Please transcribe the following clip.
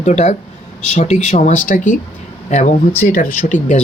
সঠিক সমাসটা কি এবং হচ্ছে এটার সঠিক ব্যাস।